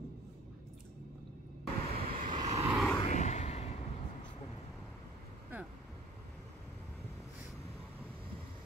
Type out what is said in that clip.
죽었네. 응.